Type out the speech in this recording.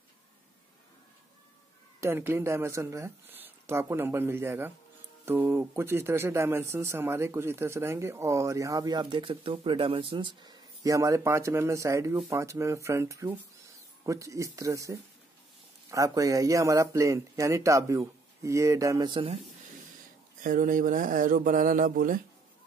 And clean dimension रहे तो आपको नंबर मिल जाएगा। तो कुछ इस तरह से डायमेंशंस हमारे कुछ इस तरह से रहेंगे। और यहाँ भी आप देख सकते हो पूरे डायमेंशंस, ये हमारे 5 mm में साइड व्यू, 5 mm में फ्रंट व्यू, कुछ इस तरह से आपको ये हमारा प्लेन यानी टॉप व्यू, ये डायमेंशन है। एरो नहीं बनाया, एरो बनाना ना भूलें।